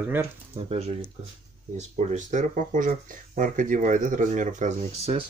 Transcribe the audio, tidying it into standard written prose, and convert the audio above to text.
Размер, опять же, юбка из полиэстера, похоже. Марка Divided, размер указан XS.